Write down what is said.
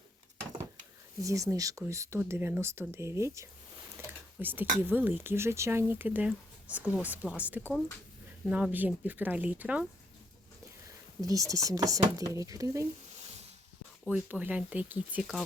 Зі знижкою 199. Ось такий великий вже чайник іде. Скло з пластиком на об'єм 1,5 літра. 279 гривень. Ой, погляньте, який цікавий.